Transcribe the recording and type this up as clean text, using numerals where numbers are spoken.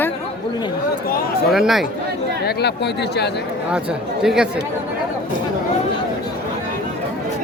বলেন নাই? 1,35,000 আছে। আচ্ছা, ঠিক আছে।